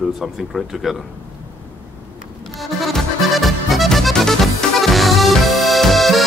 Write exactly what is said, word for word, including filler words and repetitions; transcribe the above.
Build something great together.